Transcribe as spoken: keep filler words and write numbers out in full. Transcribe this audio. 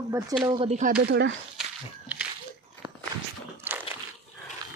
बच्चे लोगों को दिखा दो थोड़ा।